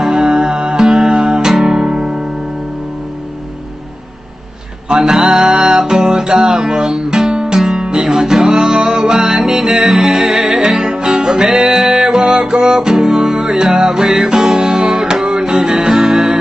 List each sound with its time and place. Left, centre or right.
0.0 s music: centre
1.6 s guitar: right
5.0 s music: centre
5.9 s music: centre
10.8 s music: right